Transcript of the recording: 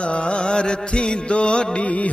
ٿيندو ڏينهن.